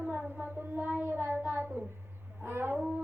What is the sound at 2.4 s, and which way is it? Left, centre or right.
Child singing, right.